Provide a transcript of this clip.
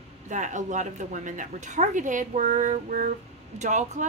That a lot of the women that were targeted were doll collectors.